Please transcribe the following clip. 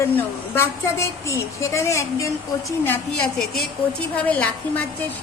জন্য বাচ্চাদের টিম, সেখানে একজন কচি নাতি আছে, যে কচি ভাবে লাথি মারছে।